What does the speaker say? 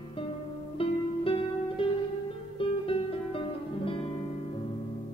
(no speech)